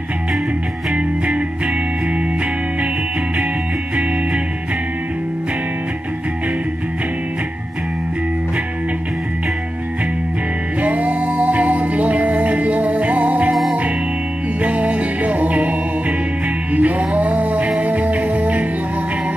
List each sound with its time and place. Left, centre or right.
0.9 s music: right
10.8 s music: right
14.6 s music: right